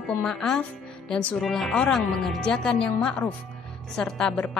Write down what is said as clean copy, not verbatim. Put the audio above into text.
Pemaaf dan suruhlah orang mengerjakan yang ma'ruf, serta.